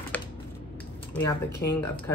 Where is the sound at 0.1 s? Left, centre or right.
Centre.